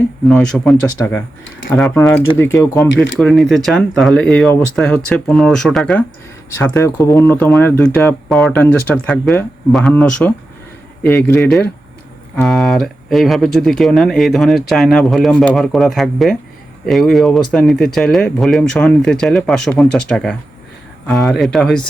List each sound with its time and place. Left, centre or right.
0.3 s speech: centre
3.2 s speech: centre